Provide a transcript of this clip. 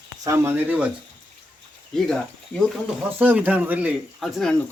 ಸಾಮಾನ್ಯ ರಿವಾಜು. ಈಗ ಇವತ್ತೊಂದು ಹೊಸ ವಿಧಾನದಲ್ಲಿ ಹಲಸಿನ ಹಣ್ಣು.